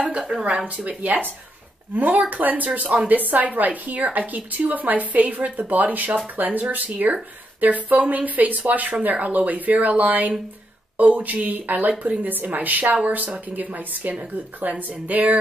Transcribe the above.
Haven't gotten around to it yet. More cleansers on this side right here. I keep two of my favorite The Body Shop cleansers here. Their foaming face wash from their Aloe Vera line. OG. I like putting this in my shower so I can give my skin a good cleanse in there.